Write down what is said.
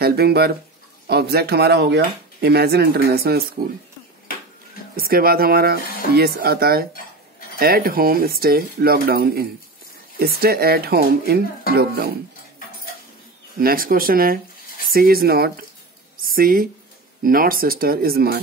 Helping verb, object हमारा हो गया imagine international school. इसके बाद हमारा ये आता है at home stay lockdown in, stay at home in lockdown. Next question है she not sister is my.